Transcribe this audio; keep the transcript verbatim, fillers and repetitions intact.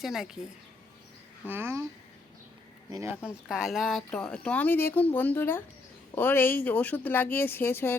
নাকি? হুম, মিনু এখন কালা। টমি দেখুন বন্ধুরা, ওর এই ওষুধ লাগিয়ে শেষ হয়ে।